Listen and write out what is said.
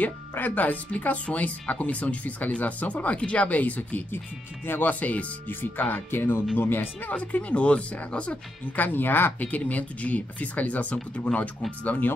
Para dar as explicações. A comissão de fiscalização falou: mas que diabo é isso aqui? Que negócio é esse? De ficar querendo nomear esse negócio é criminoso, esse negócio é encaminhar requerimento de fiscalização para o Tribunal de Contas da União.